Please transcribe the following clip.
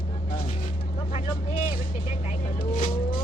ลมพัดลมเพมันเป็นจังไดก็ลู